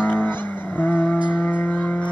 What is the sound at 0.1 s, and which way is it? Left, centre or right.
Vehicle, left.